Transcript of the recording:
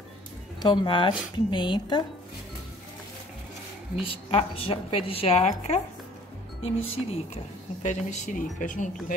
Tomate, pimenta, um pé de jaca e mexerica. Um pé de mexerica junto, né?